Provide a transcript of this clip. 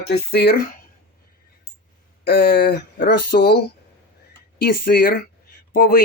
Сир, розсол і сир повинні.